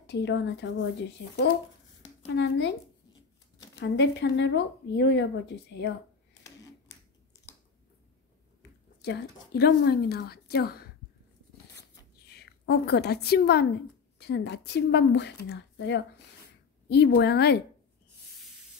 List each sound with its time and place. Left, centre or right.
0.0 s speech: left
2.3 s speech: left
3.2 s a sound: centre
3.8 s speech: left
9.0 s speech: left
12.4 s a woman's voice: left